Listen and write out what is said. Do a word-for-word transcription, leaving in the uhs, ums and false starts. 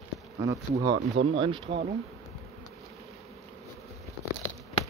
Einer zu harten Sonneneinstrahlung.